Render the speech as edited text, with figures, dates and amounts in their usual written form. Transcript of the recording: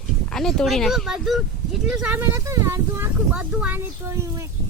આને તોડી નાખ. બધું જેટલું સામાન હતું ને, અડધું આખું બધું આને તોડ્યું મેં.